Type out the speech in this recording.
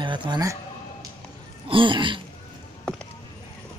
Lewat mana?